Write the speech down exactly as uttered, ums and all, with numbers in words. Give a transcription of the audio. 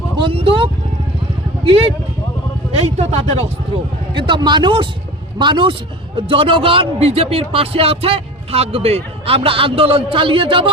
বন্দুক, ইট, এই তো তাদের অস্ত্র। কিন্তু মানুষ মানুষ জনগণ বিজেপির পাশে আছে, থাকবে। আমরা আন্দোলন চালিয়ে যাব।